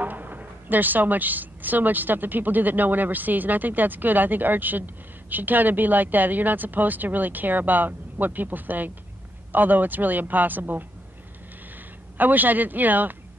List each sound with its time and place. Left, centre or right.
0.0 s a woman's voice: right
12.2 s a woman's voice: right